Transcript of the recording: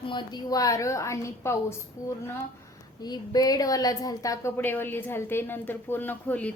मध्ये वारं आणि पाऊस, पूर्ण ही बेडवाला झालता, कपडेवाली झालते, नंतर पूर्ण खोली.